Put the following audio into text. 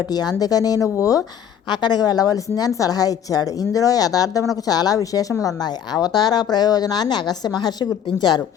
అందుకని నువ్వు అక్కడికి వెళ్ళవలసిందే అని సలహా ఇచ్చాడు. ఇందులో యథార్థమునకు చాలా విశేషములు ఉన్నాయి. అవతార ప్రయోజనాన్ని అగస్త్య మహర్షి గుర్తించారు.